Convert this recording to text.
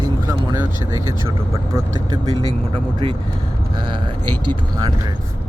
বিল্ডিংগুলো মনে হচ্ছে দেখে ছোট, বাট প্রত্যেকটা বিল্ডিং মোটামুটি 80 to 100।